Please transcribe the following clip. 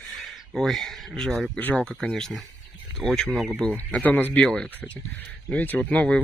Ой, жалко, конечно. Очень много было. Это у нас белая, кстати. Но видите, вот новые.